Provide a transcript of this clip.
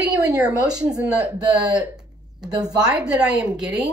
You in your emotions and the vibe that I am getting.